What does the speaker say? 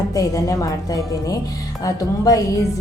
ಮತ್ತೆ ಇದನ್ನೇ ಮಾಡ್ತಾಯಿದ್ದೀನಿ. ತುಂಬ ಈಸಿ.